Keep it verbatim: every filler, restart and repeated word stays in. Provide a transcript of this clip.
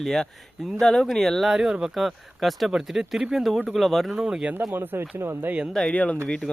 இல்லையா? இந்த அளவுக்கு நீ எல்லாரையும் ஒரு பக்கம் கஷ்டப்படுத்திட்டு திருப்பி இந்த வீட்டுக்குள்ளே வரணும்னு உனக்கு எந்த மனசை வச்சுன்னு வந்த, எந்த ஐடியாவில் வந்து வீட்டுக்கு?